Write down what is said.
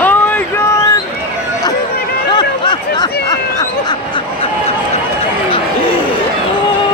Oh my god! Oh my god, I don't know what to do!